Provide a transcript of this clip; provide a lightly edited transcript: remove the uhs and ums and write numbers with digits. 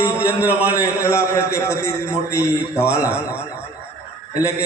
ચંદ્રમાને કલા પ્રત્યે પ્રતિદિન મોટી થવા લાગી. એટલે કે.